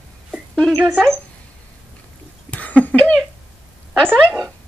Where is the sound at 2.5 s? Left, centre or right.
Centre.